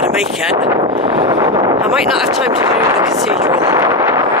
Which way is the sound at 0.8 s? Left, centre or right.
Centre.